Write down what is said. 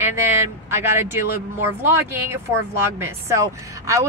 And then I gotta do a little bit more vlogging for Vlogmas. So I will